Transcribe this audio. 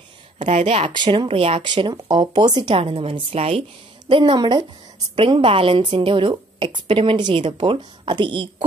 അതായത് ആക്ഷനും റിയാക്ഷനും ഓപ്പോസിറ്റ് ആണെന്ന് മനസ്സിലായി. Then നമ്മൾ സ്പ്രിംഗ് ബാലൻസിന്റെ ഒരു എക്സ്പെരിമെന്റ് ചെയ്തപ്പോൾ അത് ഈക്വൽ